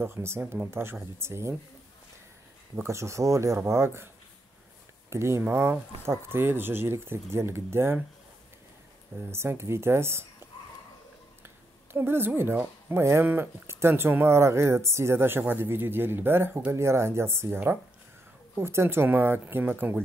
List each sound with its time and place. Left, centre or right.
0.0 s speech: right
2.7 s speech: right
5.1 s speech: right
9.3 s speech: right
11.4 s speech: right